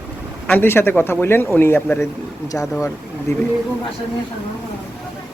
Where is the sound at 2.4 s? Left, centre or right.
Left.